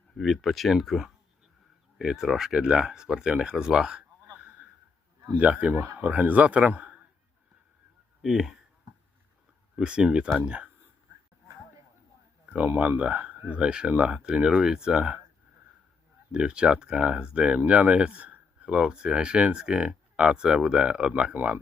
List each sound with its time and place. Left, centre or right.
0.2 s speech: centre
5.4 s speech: centre
8.2 s speech: centre
9.7 s speech: centre
12.5 s speech: centre
16.3 s speech: centre